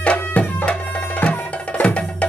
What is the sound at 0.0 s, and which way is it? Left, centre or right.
Music, left.